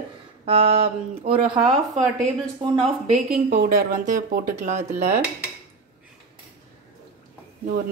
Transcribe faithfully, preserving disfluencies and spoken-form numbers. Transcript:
ஒரு half table spoon of baking powder வந்து போட்டுக்கலாம் இதில். இது ஒரு.